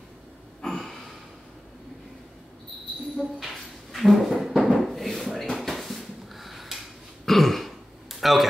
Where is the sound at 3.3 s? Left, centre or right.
Centre.